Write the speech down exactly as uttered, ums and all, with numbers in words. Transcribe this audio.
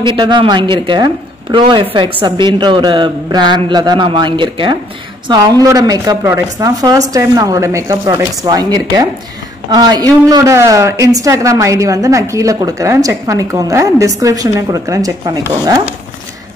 கிட்ட தான் வாங்கியிருக்கேன். ப்ரோ எஃபெக்ட்ஸ் அப்படின்ற ஒரு பிராண்டில் தான் நான் வாங்கியிருக்கேன். ஸோ அவங்களோட மேக்கப் ப்ராடக்ட்ஸ் தான் ஃபர்ஸ்ட் டைம் நான் அவங்களோட மேக்கப் ப்ராடக்ட்ஸ் வாங்கியிருக்கேன். இவங்களோட இன்ஸ்டாகிராம் ஐடி வந்து நான் கீழே கொடுக்குறேன், செக் பண்ணிக்கோங்க. டிஸ்கிரிப்ஷன்லையும் கொடுக்குறேன், செக் பண்ணிக்கோங்க.